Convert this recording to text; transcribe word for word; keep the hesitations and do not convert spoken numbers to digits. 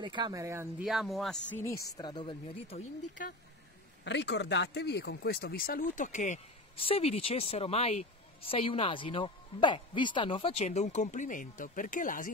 Telecamere, andiamo a sinistra dove il mio dito indica. Ricordatevi, e con questo vi saluto, che se vi dicessero mai sei un asino, beh, vi stanno facendo un complimento, perché l'asino